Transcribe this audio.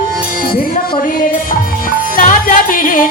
ভিন্ন করিলে রে। না যাবি রে।